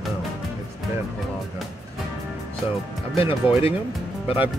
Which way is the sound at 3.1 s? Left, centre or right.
Left.